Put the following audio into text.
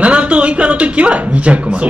7等以下の時は2着まで。